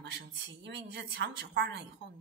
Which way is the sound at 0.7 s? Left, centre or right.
Right.